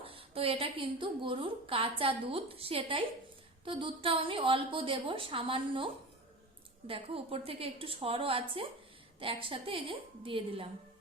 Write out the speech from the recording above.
তো এটা কিন্তু গরুর কাঁচা দুধ সেটাই। তো দুধটাও আমি অল্প দেব, সামান্য। দেখো উপর থেকে একটু সরও আছে, তো একসাথে এই যে দিয়ে দিলাম।